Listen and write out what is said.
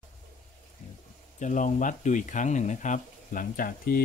จะลองวัดดูอีกครั้งหนึ่งนะครับ หลังจากที่